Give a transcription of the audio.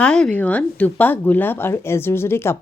High everyone, দুপাহ গোলাপ আৰু এযোৰ যদি কাপোৰ।